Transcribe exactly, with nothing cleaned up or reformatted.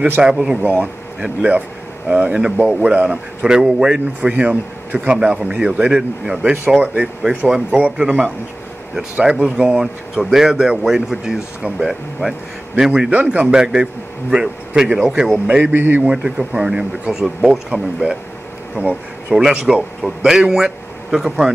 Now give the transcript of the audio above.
Disciples were gone, had left uh, in the boat without him. So they were waiting for him to come down from the hills. They didn't, you know, they saw it. They, they saw him go up to the mountains. The disciples gone. So they're there waiting for Jesus to come back, right? Then when he doesn't come back, they figured, okay, well, maybe he went to Capernaum because the boat's coming back. Come on. So let's go. So they went to Capernaum.